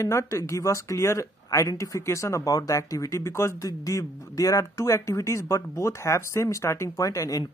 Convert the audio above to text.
Not give us clear identification about the activity because there are two activities but both have same starting point and end.